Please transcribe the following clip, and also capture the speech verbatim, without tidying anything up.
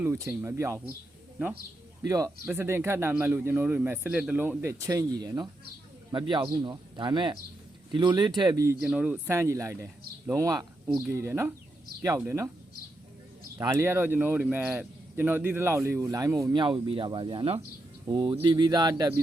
လိုချိန်မပြောက်ဘူးနော်ပြီးတော့ပစတင်ခတ်တာမှတ်လို့ကျွန်တော်တို့ဒီမဲ့စလစ်တစ်လုံးအသစ်ချင်းကြည့်တယ်နော်မပြောက်ဘူးနော်ဒါပေမဲ့ဒီလိုလေးထည့်ပြီးကျွန်တော်တို့စမ်းကြည့်လိုက်တယ်လုံးဝ okay တယ်နော်ပျောက်တယ်နော်ဒါလေးကတော့ကျွန်တော်တို့ဒီမဲ့ကျွန်တော်သိသလောက်လေးကို line မို့မျှဝေပေးတာပါဗျာနော်ဟိုသိပြီးသားတက်ပြီး။